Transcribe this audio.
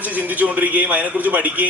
ചിന്തിച്ചുകൊണ്ടിരിക്കുകയും അതിനെക്കുറിച്ച് പഠിക്കുകയും.